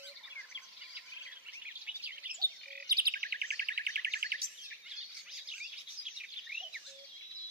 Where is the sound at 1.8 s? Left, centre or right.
Centre.